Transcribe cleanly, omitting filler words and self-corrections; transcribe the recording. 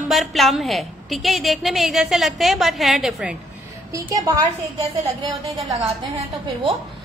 Number plum है, ठीक है। ये देखने में एक जैसे लगते हैं बट हैं डिफरेंट, ठीक है। बाहर से एक जैसे लग रहे होते हैं, जब लगाते हैं तो फिर वो।